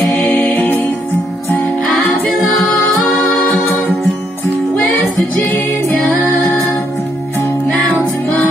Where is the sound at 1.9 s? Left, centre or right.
Centre.